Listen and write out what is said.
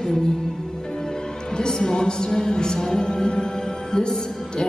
Me. This monster inside of me, this